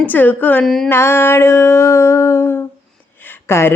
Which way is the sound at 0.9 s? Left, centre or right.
Left.